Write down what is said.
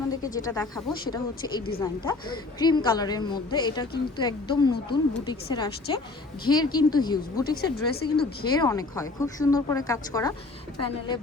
আপনাদেরকে যেটা দেখাবো সেটা হচ্ছে এই ডিজাইনটা ক্রিম কালারের মধ্যে। এটা কিন্তু একদম নতুন বুটিক্সের আসছে। ঘের কিন্তু হিউজ, বুটিক্সের ড্রেসে কিন্তু ঘের অনেক হয়। খুব সুন্দর করে কাজ করা, প্যানেলে।